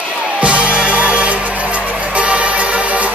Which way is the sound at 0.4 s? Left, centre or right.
Right.